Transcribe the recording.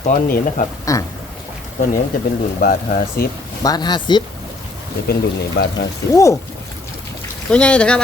ตอนนี้นะครับ ตอนนี้มันจะเป็นรุ่นบาท50 บาท50 จะเป็นรุ่นนี้บาท50 โอ้ตัวใหญ่แต่ครับ